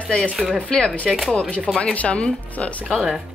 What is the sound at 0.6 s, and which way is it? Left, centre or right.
Speech, centre.